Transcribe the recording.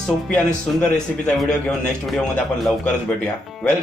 सोपी आणि सुंदर रेसिपीचा व्हिडिओ घेऊन नेक्स्ट व्हिडिओमध्ये आपण लवकरच भेटूया.